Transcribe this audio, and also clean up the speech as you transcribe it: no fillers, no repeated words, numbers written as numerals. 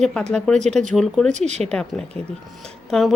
যে পাতলা করে যেটা ঝোল করেছি সেটা আপনাকে দিই। তো আমি।